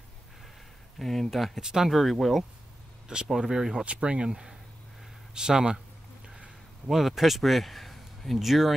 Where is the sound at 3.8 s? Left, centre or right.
Right.